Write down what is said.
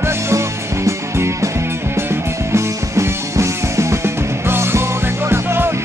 Rojo de corazón.